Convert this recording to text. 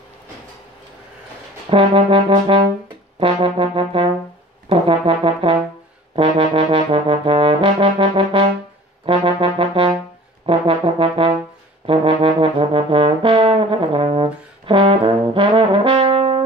(no speech)